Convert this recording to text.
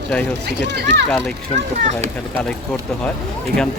যাই হচ্ছে ticket collection করতে হয়, এখানে কালেক্ট করতে হয় এখান।